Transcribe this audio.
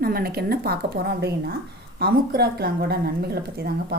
நம்ம இன்றைக்கி என்ன பார்க்க போகிறோம் அப்படின்னா, அமுக்குரா கிழங்கோட நன்மைகளை பற்றி தாங்க பார்க்க.